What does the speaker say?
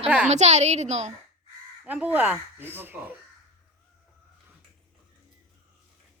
അമ്മ ചാരി ഇരുന്നോ? ഞാൻ പോവാ.